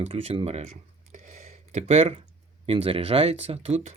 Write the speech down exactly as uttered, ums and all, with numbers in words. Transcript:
Включений в мережу. Тепер він заряджається тут.